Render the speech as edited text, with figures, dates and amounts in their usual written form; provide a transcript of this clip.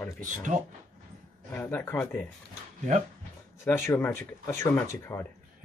If you can. Stop. That card there. Yep. So that's your magic. That's your magic card.